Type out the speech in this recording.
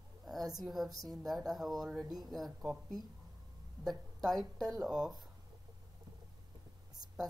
As you have seen that I have already copied the title of.